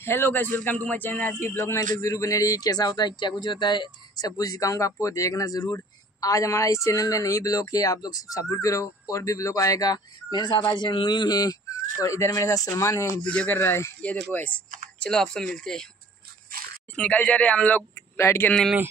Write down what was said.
Hello guys, welcome to my channel. आज की blog में तक ज़रूर बने रहिए, कैसा होता है क्या कुछ होता है सब कुछ दिखाऊंगा आपको, देखना ज़रूर। आज हमारा इस चैनल में नई ब्लॉग है, आप लोग सब सपोर्ट करो और भी ब्लॉग आएगा। मेरे साथ आज मुहिम है और इधर मेरे साथ सलमान है, वीडियो कर रहा है। ये देखो गाइस, चलो आप सब मिलते हैं। निकल जा रहे हैं हम लोग राइड करने में।